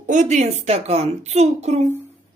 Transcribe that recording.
1 стакан цукру.